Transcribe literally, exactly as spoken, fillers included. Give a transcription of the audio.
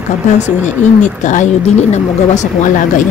Kabags, unya init kaayo, dili na mo gawas akong alaga.